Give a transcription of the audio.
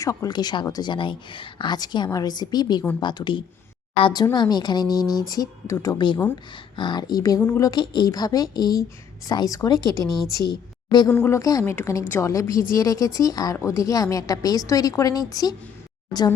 সকলকে স্বাগত জানাই। আজকে আমার রেসিপি বেগুন পাতুরি। তার জন্য আমি এখানে নিয়ে নিয়েছি দুটো বেগুন, আর এই বেগুনগুলোকে এইভাবে এই সাইজ করে কেটে নিয়েছি। বেগুনগুলোকে আমি একটুখানি জলে ভিজিয়ে রেখেছি, আর ওদিকে আমি একটা পেস্ট তৈরি করে নিচ্ছি। জন্য।